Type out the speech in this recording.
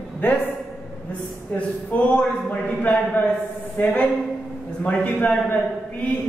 This is 4 is multiplied by 7 is multiplied by P.